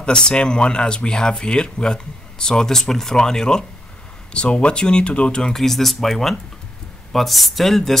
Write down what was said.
The same one as we have here. So this will throw an error. So what you need to do to increase this by 1, but still this.